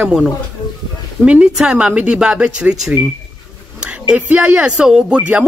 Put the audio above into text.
Mu no, menni time a mede ba abɛkyerɛkyerɛ mu. Efia yɛɛ sɛ ɔrebɔ dua.